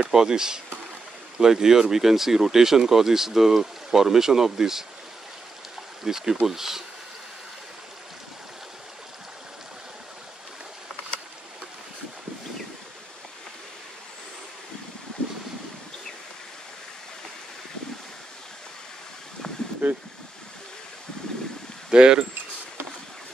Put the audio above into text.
Causes, like here we can see rotation causes the formation of these cupules. Okay. There.